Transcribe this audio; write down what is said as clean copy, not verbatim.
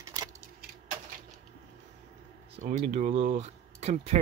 So we can do a little comparison.